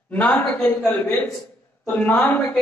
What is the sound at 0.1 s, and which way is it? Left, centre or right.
A man's voice, centre.